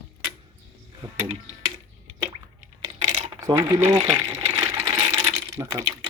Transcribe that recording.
ครับผม 2 กิโลครับ นะครับ